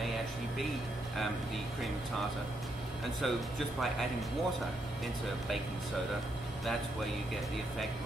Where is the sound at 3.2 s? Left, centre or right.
Centre.